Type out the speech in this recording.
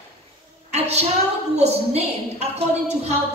A child was named according to how